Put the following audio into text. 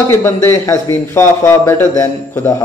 Ke Bande has been far, far better than Khuda.